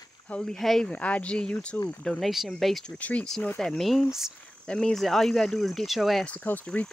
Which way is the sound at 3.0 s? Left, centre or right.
Left.